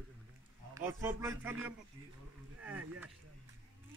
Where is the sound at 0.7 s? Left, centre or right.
Centre.